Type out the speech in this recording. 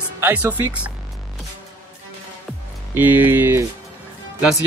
Isofix. Y la